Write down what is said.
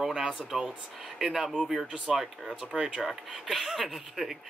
Grown-ass adults in that movie are just like, it's a paycheck kind of thing.